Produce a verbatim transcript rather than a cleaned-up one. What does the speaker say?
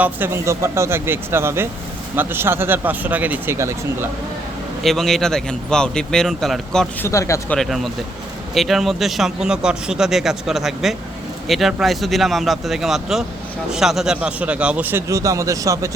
Tops এবং দোপাট্টাও থাকবে এক্সট্রাভাবে। মাত্র সাত হাজার পাঁচশো টাকা দিচ্ছে এই কালেকশনগুলো। এবং এটা দেখেন, wow, deep maroon colour, কট সুতার কাজ করে এটার মধ্যে। এটার মধ্যে সম্পূর্ণ কট সুতা দিয়ে কাজ করা থাকবে। এটার প্রাইসও দিলাম আমরা আপনাদেরকে মাত্র সাত হাজার পাঁচশো টাকা। অবশ্যই দ্রুত আমাদের শপে।